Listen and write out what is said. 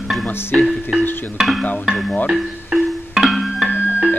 De uma cerca que existia no quintal onde eu moro.